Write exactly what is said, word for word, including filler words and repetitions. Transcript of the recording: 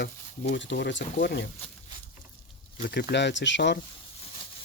Будуть утворюватися корні, закріпляю цей шар.